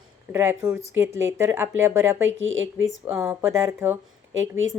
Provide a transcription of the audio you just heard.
Dry fruits घेतले तर आपल्या बऱ्यापैकी 21 पदार्थ, 21.